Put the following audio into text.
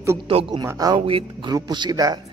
Tumutugtog, umaawit, grupo sila.